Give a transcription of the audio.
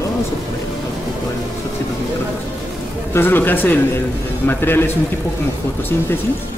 O por los óxidos nitrosos. Entonces lo que hace el material es un tipo como fotosíntesis.